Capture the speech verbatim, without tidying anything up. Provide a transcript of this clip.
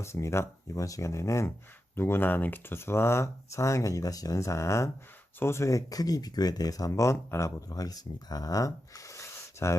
반갑습니다. 이번 시간에는 누구나 아는 기초수학 사 학년 이 연산 소수의 크기 비교에 대해서 한번 알아보도록 하겠습니다. 자,